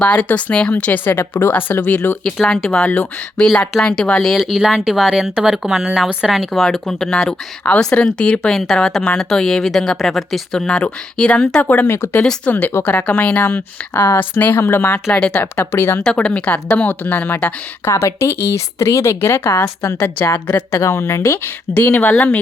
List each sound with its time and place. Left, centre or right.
0.0 s speech: centre
2.2 s speech: centre
3.4 s speech: centre
4.4 s speech: centre
11.7 s speech: left
15.1 s speech: centre
16.0 s speech: centre
17.8 s speech: left